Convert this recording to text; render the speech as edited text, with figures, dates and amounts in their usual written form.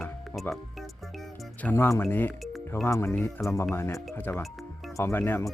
ว่าแบบ ฉันว่างวันนี้ เธอว่างวันนี้อารมณ์ประมาณเนี้ยเข้าใจปะของแบบเนี้ยมัน